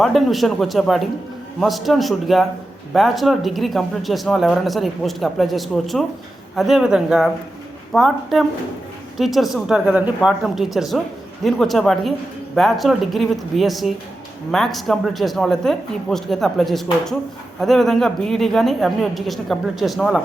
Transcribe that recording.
Warden విషయానికి వచ్చేపాటికి must and షుడ్గా bachelor degree complete చేసిన వాళ్ళు ఎవరైనా సరే ఈ పోస్ట్కి అప్లై చేసుకోవచ్చు. అదేవిధంగా part time teachers ఉంటారు కదండి, part time teachers, దీనికి వచ్చేపాటికి bachelor degree with BSc maths complete చేసిన వాళ్ళైతే ఈ పోస్ట్కి అయితే అప్లై చేసుకోవచ్చు. అదేవిధంగా బీఈడీ కానీ MA education complete చేసిన వాళ్ళు.